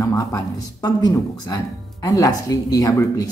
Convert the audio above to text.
Ng mga panels pag binubuksan. And lastly, they have replaced